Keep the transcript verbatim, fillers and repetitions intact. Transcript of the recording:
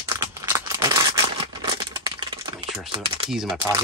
Oh, make sure I still got my keys in my pocket.